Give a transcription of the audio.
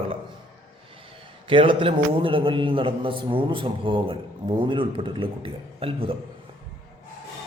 കേരളത്തിലെ മൂന്നിടങ്ങളിൽ നടന്ന മൂന്ന് സംഭവങ്ങൾ, മൂന്നിൽ ഉൾപ്പെട്ടിട്ടുള്ള കുട്ടികൾ. അത്ഭുതം.